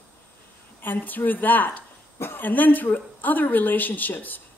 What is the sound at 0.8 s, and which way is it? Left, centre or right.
A woman's voice, left.